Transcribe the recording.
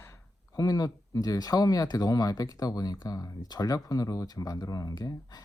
홍민노 이제 샤오미한테 너무 많이 뺏기다 보니까 전략폰으로 지금 만들어 놓은 게.